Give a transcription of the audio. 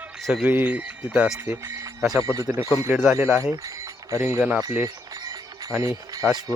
सगळी तिथं असते. अशा पद्धतीने कंप्लीट झालेलं आहे रिंगण आपले आणि अश्व.